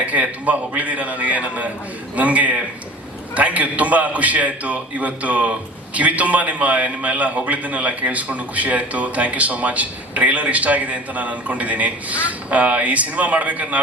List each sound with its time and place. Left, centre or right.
0.0 s a man's voice: right